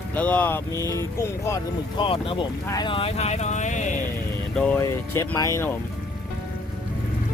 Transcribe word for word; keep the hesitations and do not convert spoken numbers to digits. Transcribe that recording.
แล้วก็มีกุ้งทอดกับหมึกทอดนะครับผม ถ่ายหน่อยถ่ายหน่อย นี่โดยเชฟไม้นะครับผม